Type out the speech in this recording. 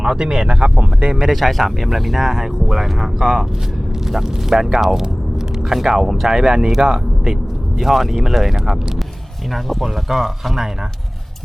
Ultimate นะครับ ผมไม่ได้ใช้ 3M Lamina High Cool อะไรนะฮะก็ จากแบรนด์เก่า คันเก่าผมใช้แบรนด์นี้ก็ติดยี่ห้อนี้มาเลยนะครับ นี่นะทุกคนแล้วก็ข้างในนะ